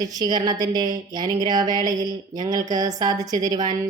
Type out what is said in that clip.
പ്രത്യക്ഷീകരണത്തിന്റെ അനുഗ്രഹവേളയിൽ ഞങ്ങൾക്ക് സാധിച്ചു തരുവാൻ.